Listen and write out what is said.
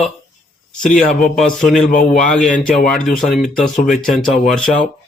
श्री हबप्पा सुनील भाऊ वाघ यांच्या वाढदिवसानिमित्त शुभेच्छांचा वर्षाव.